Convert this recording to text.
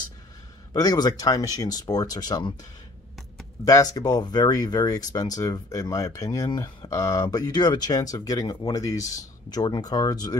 But I think it was like Time Machine Sports or something. Basketball, very, very expensive in my opinion. But you do have a chance of getting one of these Jordan cards.